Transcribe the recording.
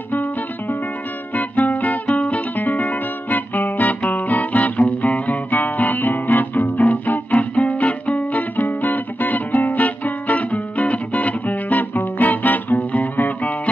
(no speech)